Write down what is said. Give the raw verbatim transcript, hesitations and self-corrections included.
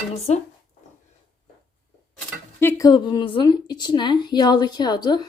Kek kalıbımızın içine yağlı kağıdı.